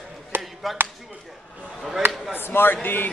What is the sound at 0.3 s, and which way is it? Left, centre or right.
Chop, right.